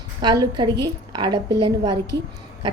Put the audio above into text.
కాళ్ళు కడిగి ఆడపిల్లను వారికి.